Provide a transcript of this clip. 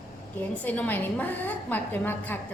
แกงใส่หน่อไม้นี่มากมักจะมักคักจ้ะ